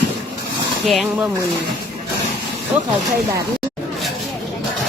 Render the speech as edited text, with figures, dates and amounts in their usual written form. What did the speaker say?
แกงบ่มื้อนี้ โอ้ เขาใส่บาตร